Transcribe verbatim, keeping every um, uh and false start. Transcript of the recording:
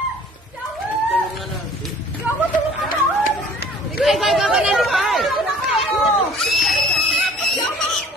Ya Allah, tulung. Iku, iku, iku, iku, iku.